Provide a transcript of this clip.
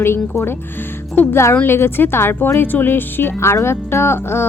Ring করে, খুব দারুণ লেগেছে। তারপরে চলে এসেছি আরও একটা।